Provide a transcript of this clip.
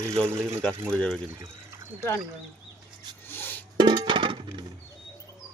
জল দিলে কিন্তু গাছ মরে যাবে কিন্তু। জানি।